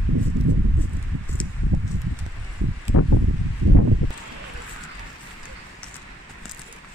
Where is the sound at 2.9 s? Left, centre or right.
Left.